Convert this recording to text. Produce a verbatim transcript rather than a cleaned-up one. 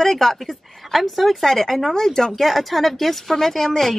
What I got, because I'm so excited. I normally don't get a ton of gifts for my family. I